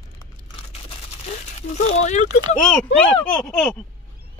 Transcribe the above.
무서워. 이렇게. 어!